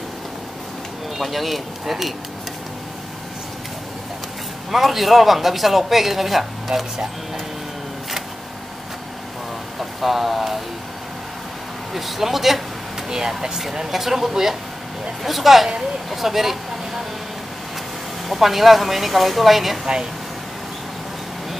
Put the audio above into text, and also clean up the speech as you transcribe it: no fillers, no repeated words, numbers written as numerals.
Panjangin, jadi. Emang harus di roll, Bang? Nggak bisa lope gitu, nggak bisa? Nggak bisa. Mantap kali. Yus, lembut ya? Iya, teksturnya. Tekstur lembut, Bu ya? Iya. Ibu suka strawberry? Oh, vanilla sama ini, kalau itu lain ya? Lain.